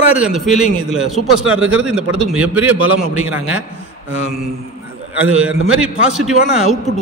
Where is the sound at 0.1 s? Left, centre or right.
Centre.